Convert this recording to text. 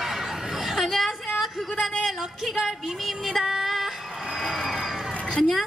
안녕하세요. 구구단의 럭키 걸 미미입니다. 안녕하세요.